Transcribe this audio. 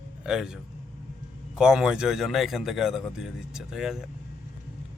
এই যে কম হয়েছে, ওই জন্য এখান থেকে দেখো দিয়ে দিচ্ছে, ঠিক আছে।